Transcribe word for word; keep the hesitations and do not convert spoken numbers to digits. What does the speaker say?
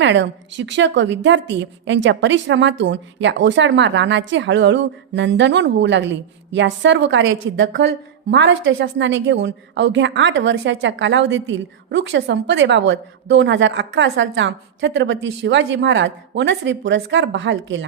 Madam, शिक्षक व विद्यार्थी यांच्या परिश्रमातून या ओसाडमाळ रानाचे हळूहळू नंदनवन होऊ लागले. या सर्व कार्याची दखल महाराष्ट्र शासनाने घेऊन अवघ्या आठ वर्षाच्या कालावधीतील वृक्ष संपदेबाबत दोन हजार अकरा सालचा छत्रपती शिवाजी महाराज वनश्री पुरस्कार बहाल केला.